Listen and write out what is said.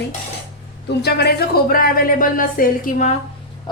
तुमच्याकडे जर खोबरं अवेलेबल नसेल किंवा